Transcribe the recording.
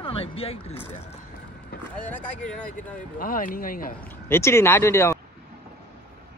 இப்படி ஆகிட்டு இருக்குது. நீங்க வைங்க. வச்சுடு நாட்டு வண்டி.